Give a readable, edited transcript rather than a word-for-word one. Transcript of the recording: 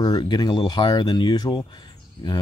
We're getting a little higher than usual.